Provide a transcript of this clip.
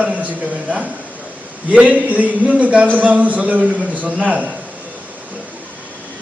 நினைச்சிக்க வேண்டாம். ஏன் இதை இன்னொன்று காரணமாகவும் சொல்ல வேண்டும் என்று சொன்னால்,